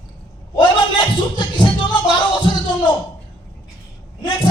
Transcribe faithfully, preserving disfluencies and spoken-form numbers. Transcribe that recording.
ও এবার নেক্সট ছুটছে কিসের জন্য? বারো বছরের জন্য। নেক্সট।